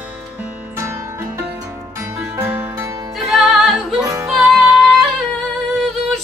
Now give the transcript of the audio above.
Trago o fado.